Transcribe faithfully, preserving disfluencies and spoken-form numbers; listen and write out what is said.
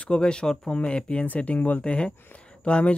इसको guys short form में A P N setting बोलते हैं। तो हमें।